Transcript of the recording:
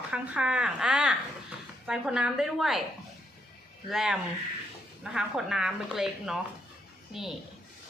ข้างๆ ใส่ขวดน้ำได้ด้วย แรม นะคะขวดน้ำเล็กๆเนาะ นี่